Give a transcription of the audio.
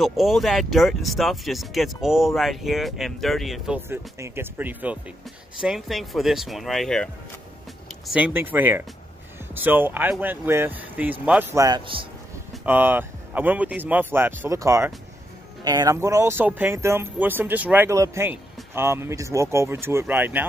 So all that dirt and stuff just gets all right here and dirty and filthy, and it gets pretty filthy. Same thing for this one right here. Same thing for here. So I went with these mudflaps. I went with these mud flaps for the car, and I'm going to also paint them with some just regular paint. Let me just walk over to it right now.